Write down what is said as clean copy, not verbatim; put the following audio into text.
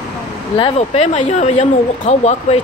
Level 3 mas yog yuav mus qhov walkway.